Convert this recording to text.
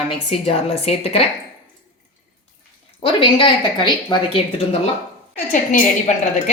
Mixie ஜாரில் சேர்த்துக்கிறேன். ஒரு வெங்காய தக்காளி வதக்கி எடுத்துகிட்டு வந்துடலாம். சட்னி ரெடி பண்ணுறதுக்கு.